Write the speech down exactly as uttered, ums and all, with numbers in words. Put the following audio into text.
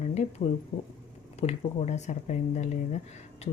పులుపు పులుపు కూడా సరిపోయిందా లేదా.